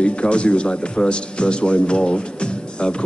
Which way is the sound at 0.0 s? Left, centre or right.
Left.